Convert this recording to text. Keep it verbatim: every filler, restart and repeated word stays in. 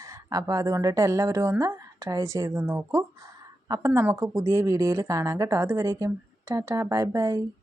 അപ്പോൾ അതുകൊണ്ടിട്ട് എല്ലാവരും ഒന്ന് ട്രൈ ചെയ്ത് നോക്കൂ. അപ്പം നമുക്ക് പുതിയ വീഡിയോയിൽ കാണാം കേട്ടോ. അതുവരേക്കും ടാറ്റാ, ബൈ ബൈ.